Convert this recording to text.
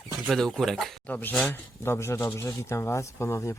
Jak już będę u kurek. Dobrze, dobrze, dobrze, witam was ponownie.